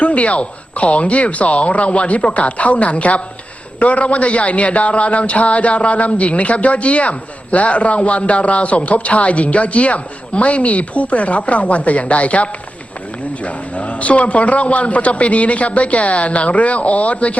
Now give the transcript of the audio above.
ครึ่งเดียวของ 22 รางวัลที่ประกาศเท่านั้นครับ โดยรางวัลใหญ่ๆเนี่ยดารานำชาย ดารานำหญิงนะครับยอดเยี่ยม และรางวัลดาราสมทบชายหญิงยอดเยี่ยม ไม่มีผู้ไปรับรางวัลแต่อย่างใดครับ ส่วนผลรางวัลประจำปีนี้นะครับได้แก่หนังเรื่องออสนะ